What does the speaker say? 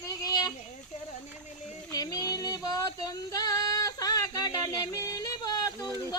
నెమిలిపోతుందో సాకడ నెమిలిపోతుందో.